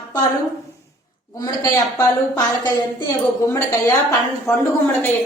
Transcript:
అప్పాలు, గుమ్మడికాయ అప్పాలు, పాలకాయ అంటే గుమ్మడికాయ, పండు గుమ్మడికాయ.